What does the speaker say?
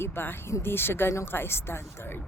Iba, hindi siya ganun ka-standard.